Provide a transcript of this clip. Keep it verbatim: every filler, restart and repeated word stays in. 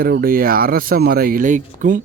அரச மர இலைக்கும்.